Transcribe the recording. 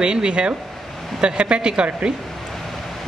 Vein, we have the hepatic artery.